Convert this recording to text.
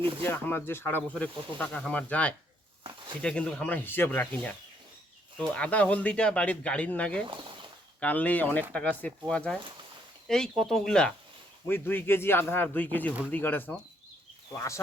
যে আমার যে সারা বছরে কত টাকা আমার যায় সেটা কিন্তু আমরা হিসেব রাখি না। তো আদা হলদিটা বাড়ির গাড়ির নাগে কাটলে অনেক টাকা সেভ পাওয়া যায়। এই কতগুলা মুই 2 কেজি আদা আর 2 কেজি হলদি গাড়েছ। তো আশা।